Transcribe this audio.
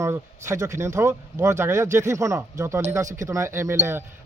Sahajyo khe nai thou, bo zaga ya je thing pho no joto leadership khe tongnai MLA,